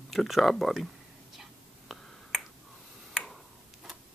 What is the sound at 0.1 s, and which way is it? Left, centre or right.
Speech, centre.